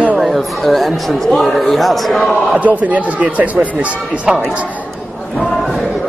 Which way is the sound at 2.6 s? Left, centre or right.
Right.